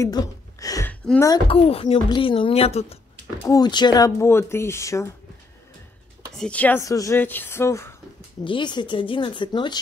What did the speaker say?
Иду на кухню, блин, у меня тут куча работы еще. Сейчас уже часов 10-11 ночи.